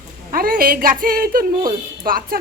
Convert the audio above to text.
আরে এই গাছে এই তো বাচ্চা।